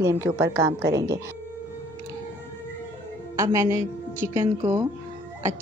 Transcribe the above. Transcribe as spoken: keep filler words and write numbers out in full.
Flame के ऊपर काम करेंगे। अब मैंने चिकन को।